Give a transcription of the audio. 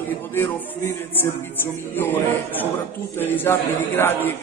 Di poter offrire il servizio migliore, soprattutto ai disabili gravi.